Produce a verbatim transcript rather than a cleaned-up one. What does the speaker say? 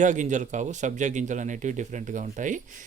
గింజలు కావు, సబ్జా గింజలు అనేటివి డిఫరెంట్గా ఉంటాయి.